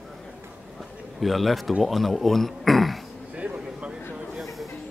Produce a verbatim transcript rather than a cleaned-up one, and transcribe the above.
We are left to walk on our own.